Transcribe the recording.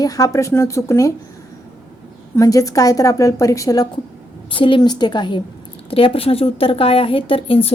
हा प्रश्न चुकणे म्हणजेच काय, तर आपल्याला परीक्षेला खूप सिली मिस्टेक आहे. तर या प्रश्नाचे उत्तर काय आहे? तर इन्सुलिन.